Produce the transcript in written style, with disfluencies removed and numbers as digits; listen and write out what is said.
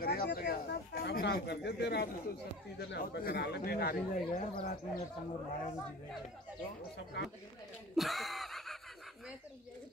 सब काम कर दिया तेरा, अब तो सब चीजें हम पे करा ले बेकारी। सब काम।